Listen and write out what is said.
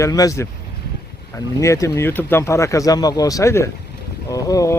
Gelmezdim. Yani niyetim YouTube'dan para kazanmak olsaydı, oho.